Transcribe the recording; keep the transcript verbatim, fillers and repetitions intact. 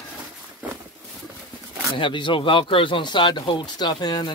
They have these little Velcros on the side to hold stuff in.